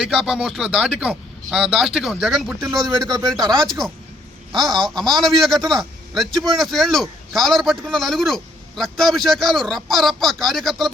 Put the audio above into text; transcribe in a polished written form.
వైకాపా మోస్టుల దాష్టికం, జగన్ పుట్టినరోజు వేడుకల పేరిట అరాచకం, అమానవీయ ఘటన, రెచ్చిపోయిన శ్రేణులు, కాలర్ పట్టుకున్న నలుగురు, రక్తాభిషేకాలు, రప్ప రప్ప కార్యకర్తల.